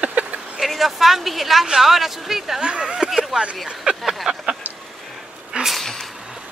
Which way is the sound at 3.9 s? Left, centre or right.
Right.